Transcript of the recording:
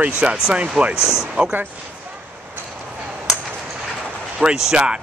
Great shot, same place. Okay. Great shot.